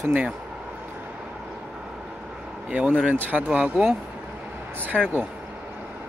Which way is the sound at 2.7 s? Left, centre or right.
Centre.